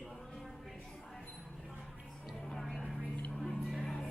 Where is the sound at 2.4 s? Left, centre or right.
Centre.